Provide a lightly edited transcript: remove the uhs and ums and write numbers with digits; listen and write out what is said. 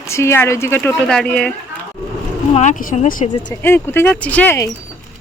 আর ওইদিকে টোটো দাঁড়িয়ে। মা কি সুন্দর সেজেছে। এই কোথায় যাচ্ছিস? এই।